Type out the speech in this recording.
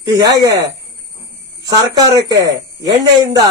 ಈ ಹೇಗೆ ಸರ್ಕಾರಕ್ಕೆ ಎಣ್ಣೆಯಿಂದ.